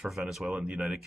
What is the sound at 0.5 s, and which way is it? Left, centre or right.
Speech, right.